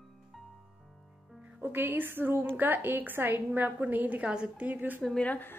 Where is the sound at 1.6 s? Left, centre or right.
Right.